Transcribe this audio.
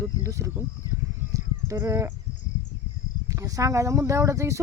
दुसरीकडून. तर सांगायचा मुद्दा एवढाच आहे की.